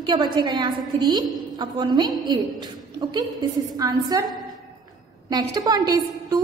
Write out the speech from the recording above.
क्या बचेगा यहाँ से 3 अपॉन में 8। Okay, this is answer. Next point is 2।